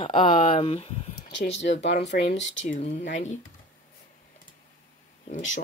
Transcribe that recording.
Change the bottom frames to 90. You can